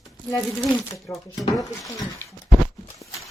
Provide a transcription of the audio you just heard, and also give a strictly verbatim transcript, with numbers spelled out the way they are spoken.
Бля, відвинься трохи, щоб було більше місця.